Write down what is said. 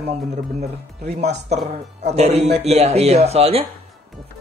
Emang bener-bener remaster atau remake dari 3. Iya, soalnya.